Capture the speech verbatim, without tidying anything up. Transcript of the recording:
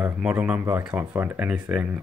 Model number, I can't find anything.